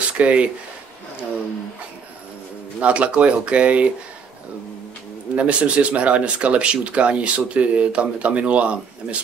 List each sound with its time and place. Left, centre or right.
0.2 s speech: right
2.8 s speech: right
5.3 s speech: right